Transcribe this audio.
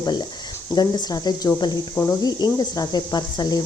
ಗಂಡಸರಾದರೆ ಜೋಬಲ್ಲಿ ಇಟ್ಕೊಂಡೋಗಿ, ಹೆಂಗಸರಾದರೆ ಪರ್ಸಲ್ಲಿ.